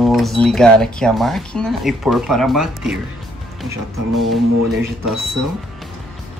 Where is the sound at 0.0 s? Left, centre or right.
Centre.